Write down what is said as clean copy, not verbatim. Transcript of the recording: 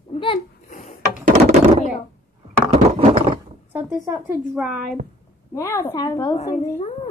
I'm done. Okay. Set this out to dry. Now it's time for both of these on.